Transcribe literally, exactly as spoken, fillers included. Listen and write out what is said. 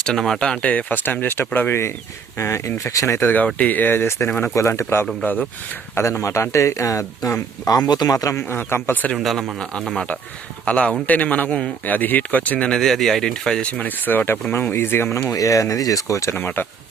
అన్నమాట. అంటే first time చేసేటప్పుడు అవి ఇన్ఫెక్షన్ అవుతుంది కాబట్టి ఏఐ చేస్తేనే మనకు ఎలాంటి ప్రాబ్లం రాదు అదన్నమాట. అంటే ఆ, ఆంబోతు మాత్రం కంపల్సరీ ఉండాలన్నమాట అన్నమాట. అలా ఉంటేనే మనకు అది హీట్కి వచ్చింది అనేది అది ఐడెంటిఫై చేసి మనకి ఇస్తుంది కాబట్టి అప్పుడు మనం ఈజీగా మనము ఏఐ అనేది చేసుకోవచ్చు అన్నమాట.